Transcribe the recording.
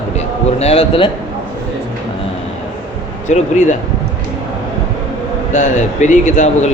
முடியாது. ஒரு நேரத்தில். சரி, புரியுதா? இந்த பெரிய கிதாபுகள்.